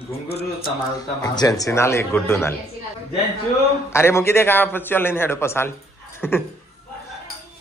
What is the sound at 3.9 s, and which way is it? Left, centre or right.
A man's voice, centre.